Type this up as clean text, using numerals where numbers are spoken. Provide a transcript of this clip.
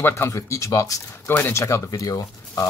What comes with each box, go ahead and check out the video.